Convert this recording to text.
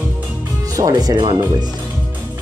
Sole se ne vanno queste.